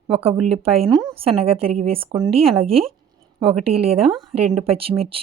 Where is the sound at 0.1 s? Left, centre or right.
Right.